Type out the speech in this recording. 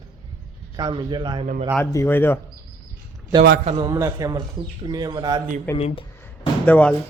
કામે ગયેલા એને અમારે આદિ હોય તો દવાખાનું હમણાંથી અમારે ખૂટતું નહીં. અમારે આદિભાઈની દવા.